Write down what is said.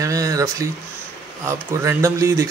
रफली आपको रैंडमली।